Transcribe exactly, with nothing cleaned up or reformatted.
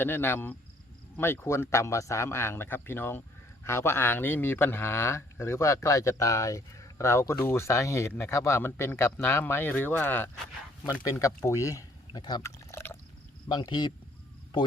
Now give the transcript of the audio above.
จะแนะนำ ไม่ควรต่ำกว่าสามอ่างนะครับ พี่น้องหากว่าอ่างนี้มีปัญหาหรือว่าใกล้จะตาย เราก็ดูสาเหตุนะครับว่ามันเป็นกับน้ำไหมหรือว่า มันเป็นกับปุ๋ยนะครับ บางที ปุ๋ย